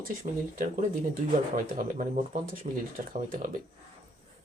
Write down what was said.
25 millilitre করে দিনে দুইবার খাওয়াইতে হবে, মানে মোট 50 মিলিলিটার খাওয়াইতে হবে।